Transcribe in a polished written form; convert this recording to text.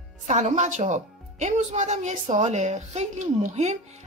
سلام بچه ها، امروز اومدم یه سوال خیلی مهم.